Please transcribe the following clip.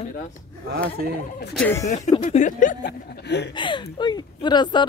Ah, sí. Uy, puro.